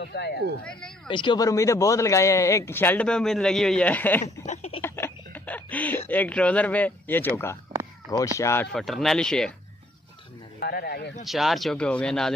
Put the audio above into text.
इसके ऊपर उम्मीदें बहुत लगाई हैं। एक शर्ट पे उम्मीद लगी हुई है, एक ट्राउजर पे। ये चौका, good shot for टर्नैली शेख। 4 चौके हो गए।